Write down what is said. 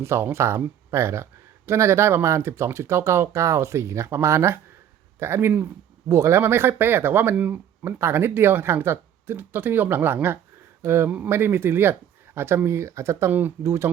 238อ่ะก็น่าจะได้ประมาณ 12.9994 นะประมาณนะ แต่แอดมินบวกกันแล้วมันไม่ค่อยเป๊ะแต่ว่ามันต่างกันนิดเดียวห่างจากทศนิยมหลังๆอ่ะเออไม่ได้มีซีเรียสอาจจะต้องดูจง